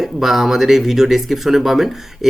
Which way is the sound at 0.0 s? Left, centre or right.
Centre.